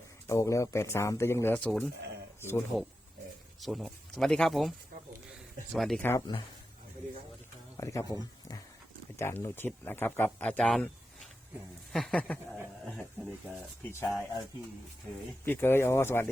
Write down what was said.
ออกแล้ว83แต่ยังเหลือ0 06 06สวัสดีครับผม สวัสดีครับนะ สวัสดีครับผมอาจารย์นุชิตนะครับ กับอาจารย์ อันนี้ก็พี่ชายพี่เขย พี่เกยอ๋อสวัสดี